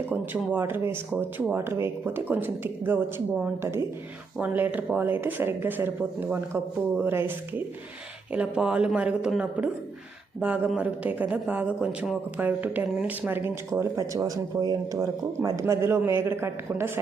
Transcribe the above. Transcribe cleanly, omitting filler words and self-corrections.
కొంచెం వాటర్ వేసుకోవచ్చు. వాటర్ వేయకపోతే కొంచెం థిక్గా వచ్చి బాగుంటుంది. 1 లీటర్ పాలు అయితే సరిగ్గా సరిపోతుంది 1 కప్పు రైస్కి. ఇలా పాలు మరుగుతున్నప్పుడు బాగా మరుగుతాయి కదా, బాగా కొంచెం ఒక 5 to 10 minutes మరిగించుకోవాలి పచ్చివాసన పోయేంత వరకు. మధ్య మధ్యలో మేగడ కట్టకుండా.